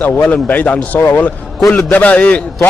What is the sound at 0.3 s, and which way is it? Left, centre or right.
Speech, left.